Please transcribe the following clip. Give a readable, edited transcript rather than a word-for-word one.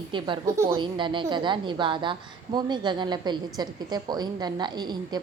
ఇంటి బరువు పోయిందనే కదా నీ బాధ. భూమి గగన్ల పెళ్లి జరిగితే పోయిందన్న ఈ ఇంటి.